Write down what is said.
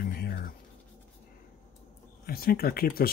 In here. I think I keep this.